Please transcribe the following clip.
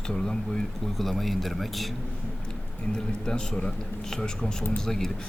Store'dan bu uygulamayı indirmek. İndirdikten sonra Search Console'unuza gelip